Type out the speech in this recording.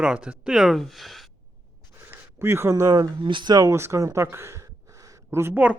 То я поїхав на місцеву, скажімо так, розборку.